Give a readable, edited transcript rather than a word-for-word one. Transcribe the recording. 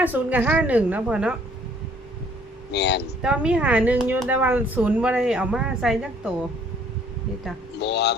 50กับ51เนาะพ่อเนาะ แม่น แต่ว่ามี51อยู่แต่ว่าศูนย์บ่ได้เอามาใส่จักโตนี่จ้ะ บ่